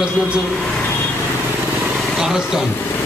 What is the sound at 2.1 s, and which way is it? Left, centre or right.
Speech, centre.